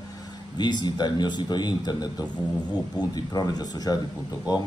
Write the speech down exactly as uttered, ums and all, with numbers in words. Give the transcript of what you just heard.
Visita il mio sito internet w w w punto ipnologiassociati punto com.